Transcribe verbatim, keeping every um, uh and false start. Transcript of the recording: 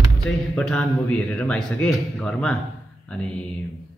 चाहिँ पठान मुभी हेरेर पनि आइसकेँ घरमा। अनि।